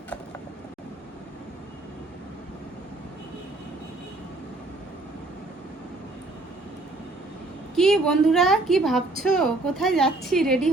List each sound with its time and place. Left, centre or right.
7.8 s a woman's voice: centre